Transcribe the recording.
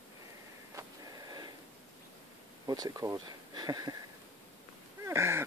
What's it called?